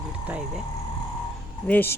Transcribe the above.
ಬಿಡ್ತಾ ಇದೆ. ವೇಸ್ಟ್.